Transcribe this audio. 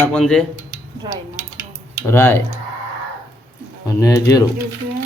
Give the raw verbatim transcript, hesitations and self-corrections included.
નાખવાનું છે? રાઈ નાખવાની. રાઈ અને જીરું. છે.